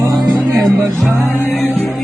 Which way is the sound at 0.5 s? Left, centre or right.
Centre.